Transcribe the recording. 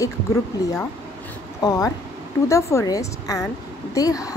एक ग्रुप लिया और to the forest and they.